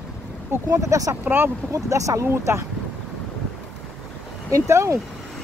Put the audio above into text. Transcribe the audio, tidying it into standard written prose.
Por conta dessa prova, por conta dessa luta. Então,